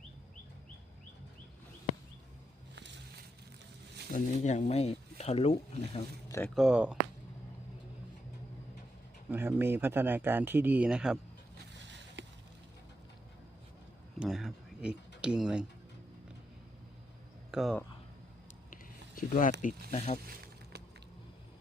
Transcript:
วันนี้ยังไม่ทะลุนะครับ แต่ก็ นะครับมีพัฒนาการที่ดีนะครับ อีกกิ่งหนึ่ง ก็ คิดว่าติดนะครับ